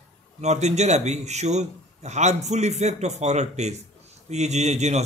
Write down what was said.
Northanger Abbey shows the harmful effect of horror tales. तो ये जेन।